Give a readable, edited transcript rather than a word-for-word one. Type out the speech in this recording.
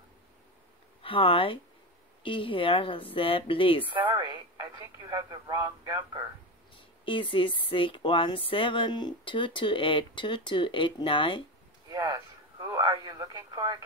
Hi, is here there, please? Sorry, I think you have the wrong number. Is it 617-228-2289? Yes. Who are you looking for?